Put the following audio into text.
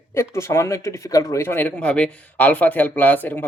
একটু সামান্য একটু ডিফিকাল্ট রয়েছে, মানে এরকমভাবে আলফা থ্যাল প্লাস এরকমভাবে।